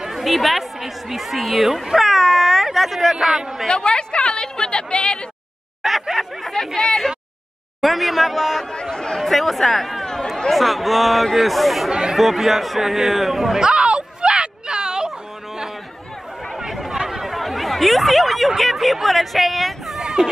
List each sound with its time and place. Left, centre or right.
0.0 s speech: centre
3.6 s a sound: centre
5.8 s a sound: centre
7.8 s speech: centre
8.8 s speech: centre
9.2 s speech: centre
11.9 s speech: centre
12.2 s speech: centre
13.6 s a sound: centre
16.5 s chatter: centre
17.0 s a sound: centre
18.6 s speech: centre